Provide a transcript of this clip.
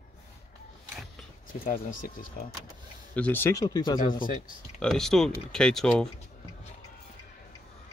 2006 this car. Is it 6 or 2004? 2006. It's still K12.